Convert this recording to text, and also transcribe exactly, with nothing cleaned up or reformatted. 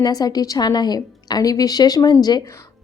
छान आहे आणि विशेष म्हणजे.